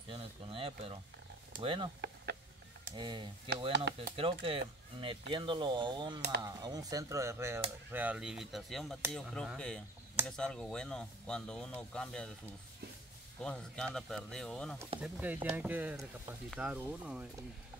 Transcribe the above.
Con ella, pero bueno, qué bueno que creo que metiéndolo a un centro de rehabilitación, tío, creo que es algo bueno cuando uno cambia de sus cosas que anda perdido uno. Sí, porque ahí tiene que recapacitar uno y